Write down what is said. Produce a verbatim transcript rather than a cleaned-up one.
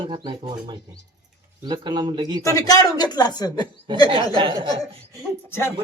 खात नाही, तुम्हाला माहिती आहे. लखनला म्हणलं की तुम्ही काढून घेतला असेल घरी आल्यावर. चार.